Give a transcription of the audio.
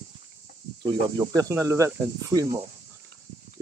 So you have your personal level and 3 more.